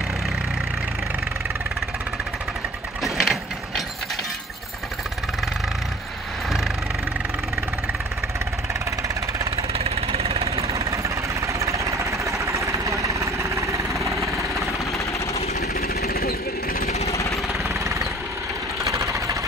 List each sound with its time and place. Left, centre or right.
3.0 s mechanisms: centre
10.7 s engine: right
17.1 s jackhammer: left
18.9 s sewing machine: right